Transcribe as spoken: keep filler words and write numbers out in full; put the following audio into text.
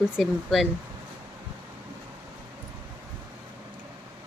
Simple.